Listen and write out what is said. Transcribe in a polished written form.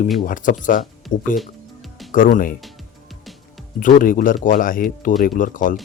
तुम्ही व्हॉट्सअपचा उपयोग करू नये. जो रेग्युलर कॉल आहे तो रेग्युलर कॉल.